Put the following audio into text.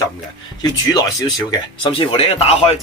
嘅，要煮耐少少嘅，甚至乎你一打開。